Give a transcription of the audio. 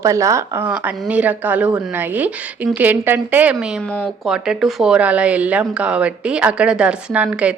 లోపల అన్ని రకాలు ఉన్నాయి. ఇంకేంటంటే మేము 3:45 అలా వెళ్ళాం కాబట్టి అక్కడ దర్శనానికి.